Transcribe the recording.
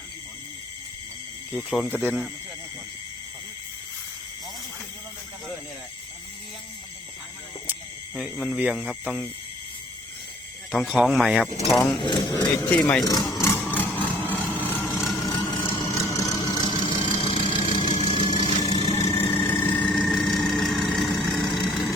กี่โคลนกระเด็น เออนี่แหละ เฮ้ยมันเวียงครับต้องคล้องใหม่ครับคล้องอีกที่ใหม่